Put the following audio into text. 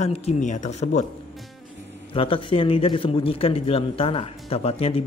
Kimia tersebut. Letak sianida disembunyikan di dalam tanah, tepatnya di